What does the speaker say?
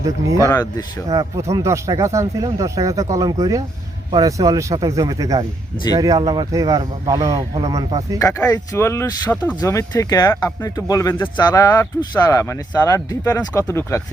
নিয়ে করার উদ্দেশ্য। প্রথম 10টা গাছ আনছিলাম, 10টা গাছে কলম করিয়া পরে 44 শতক জমিতে গাড়ি গাড়ি আল্লাহ এবার ভালো ফলমান পাচ্ছি। কাকা, এই 44 শতক জমির থেকে আপনি একটু বলবেন যে চারা টু চারা, মানে চারার ডিফারেন্স কতটুকু রাখছে?